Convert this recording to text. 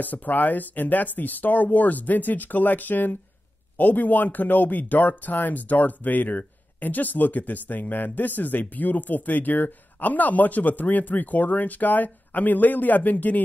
Surprise, and that's the Star Wars Vintage Collection Obi-Wan Kenobi Dark Times Darth Vader. And just look at this thing, man. This is a beautiful figure. I'm not much of a 3 3/4 inch guy. I mean, lately I've been getting